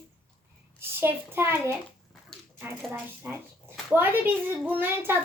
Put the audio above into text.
Şeftali arkadaşlar. Bu arada biz bunların